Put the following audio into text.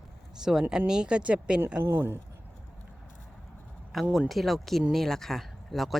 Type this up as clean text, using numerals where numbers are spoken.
ส่วนอันนี้ก็จะเป็นองุ่น องุ่นที่เรากินนี่แหละค่ะ เราก็